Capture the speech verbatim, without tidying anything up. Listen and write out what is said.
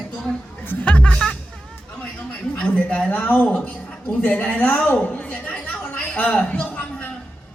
ตัวมัน เอาใหม่เอาใหม่ กูเสียดายเหล้า กูเสียดายเหล้า มึงเสียได้เล่าอะไร เออ เพื่อความฮา